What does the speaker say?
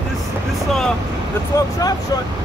The 12 tribe chart.